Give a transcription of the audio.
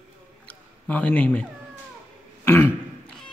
Ini meh.